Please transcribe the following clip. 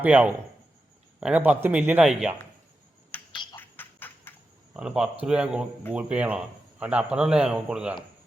ആവും. വേണേൽ 10 മില്യൺ അയക്കാം. അത് 10 രൂപ ഗൂഗിൾ പേ ചെയ്യണോ? അതിന്റെ അപ്പുറമല്ലേ ഞങ്ങൾ കൊടുക്കാൻ.